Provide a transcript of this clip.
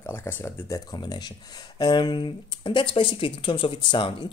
Like I said, I did that combination. And that's basically it in terms of its sound. In